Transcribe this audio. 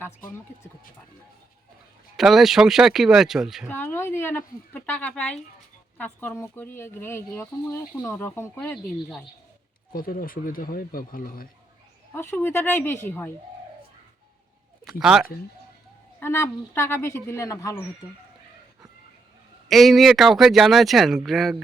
কাজকর্ম কিচ্ছু করতে পারে না। তাহলে সংসার কিভাবে চলছে? আর ওই দিয়ে না টাকা পাই, কাজকর্ম করি, এইরকম কোনো রকম করে দিন যায়। কতটা অসুবিধা হয় বা ভালো হয়? অসুবিধাটাই বেশি হয়। কি চাইছেন? না, টাকা বেশি দিলে না ভালো হতো। এই নিয়ে কাউকে জানাচ্ছেন?